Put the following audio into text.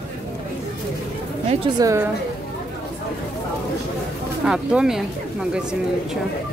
Это что за... А, Томи магазин или что?